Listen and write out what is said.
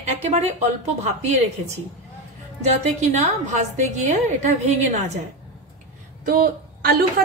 একেবারে অল্প ভাপিয়ে রেখেছি, যাতে কিনা ভাজতে গিয়ে এটা ভেঙে না যায়। তো আলু।